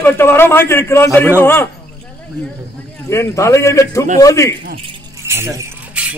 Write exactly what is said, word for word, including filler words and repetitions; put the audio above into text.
வரம் வாங்கியிருக்கிறான் தெரியுமா? என் தலையை வெட்டும் போது.